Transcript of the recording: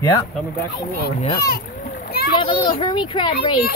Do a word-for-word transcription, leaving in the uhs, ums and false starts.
Yeah. Coming back for more. Yeah. We have a little hermit crab race.